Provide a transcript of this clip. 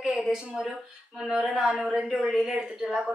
ഏകദേശം ഒരു 300-400-ന്റെ ഉള്ളിൽ എടുത്തിട്ടുള്ള.